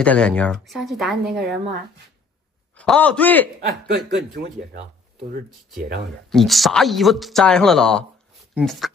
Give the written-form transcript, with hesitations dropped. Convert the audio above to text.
戴个眼镜。上去打你那个人吗？啊，对。哎，哥，你听我解释啊，都是结账的。你啥衣服粘上来了啊？你。